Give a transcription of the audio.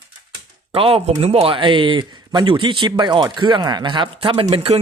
ก็ผมถึงบอกไอ้มันอยู่ที่ชิป BIOS เครื่องอะนะครับ ถ้ามันเป็นเครื่อง